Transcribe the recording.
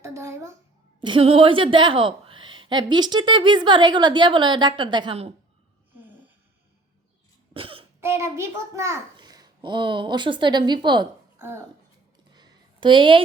দেখাইবা। ওই যে দেখো, হ্যাঁ, বৃষ্টিতে ভিজবার এগুলো দিয়া বলে ডাক্তার দেখামু। তো এটা বিপদ না? ও, অসুস্থ, এটা বিপদ। তো এই।